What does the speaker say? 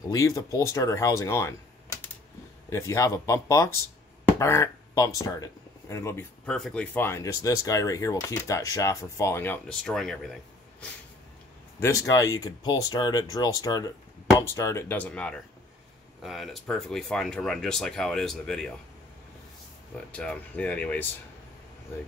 Leave the pull starter housing on. And if you have a bump box, bump start it. And it'll be perfectly fine. Just this guy right here will keep that shaft from falling out and destroying everything. This guy, you could pull start it, drill start it, bump start it, doesn't matter. And it's perfectly fine to run just like how it is in the video. But yeah, anyways, I